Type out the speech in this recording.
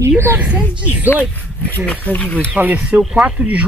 1918. 1918. Faleceu 4 de